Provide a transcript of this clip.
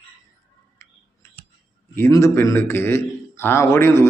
இந்து பெண்ணுக்கு நான் ஓடி வந்து.